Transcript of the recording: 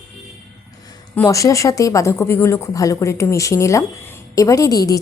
মশলার সাথে বাঁধাকপিগুলো খুব ভালো করে একটু মিশিয়ে নিলাম। এবারে দিয়ে দিচ্ছি।